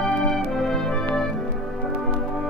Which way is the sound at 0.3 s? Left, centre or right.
Centre.